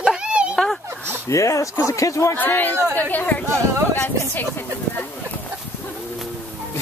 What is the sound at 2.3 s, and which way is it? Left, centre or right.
Speech, left.